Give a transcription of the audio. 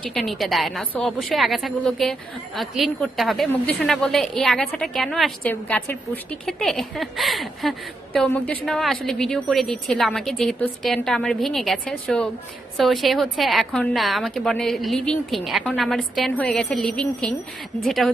পুষ্টিটা নিতে দেয় না। সো অবশ্যই আগাছাগুলোকে ক্লিন করতে হবে। মুগ্ধসোনা বলে এই আগাছাটা কেন আসছে, গাছের পুষ্টি খেতে? তো মুগ্ধসোনাও আসলে ভিডিও করে দিচ্ছিল আমাকে, যেহেতু স্ট্যান্ডটা আমার ভেঙে গেছে। সো সে হচ্ছে এখন আমাকে বলে লিভিং থিং, এখন আমার স্ট্যান্ড হয়ে গেছে লিভিং থিং, যেটা।